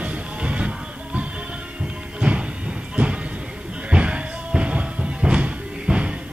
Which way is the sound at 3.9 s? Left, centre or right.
Right.